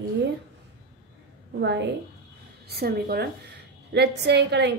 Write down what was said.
Y semicolon. Let's say ఇక్కడ.